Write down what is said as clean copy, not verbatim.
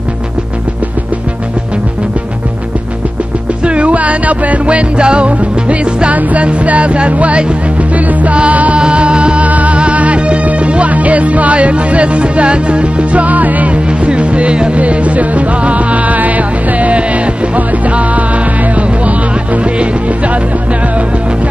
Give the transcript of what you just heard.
Through an open window, he stands and stares and waits to decide. What is my existence? Trying to see if he should lie or live or die or what he doesn't know.